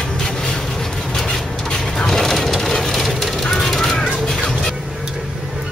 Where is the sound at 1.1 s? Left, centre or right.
Centre.